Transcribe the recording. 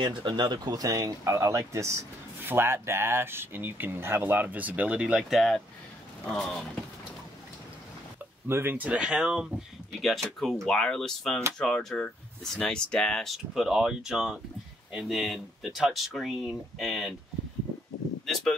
And another cool thing, I like this flat dash, and you can have a lot of visibility like that. Moving to the helm, you got your cool wireless phone charger, this nice dash to put all your junk, and then the touch screen. And this boat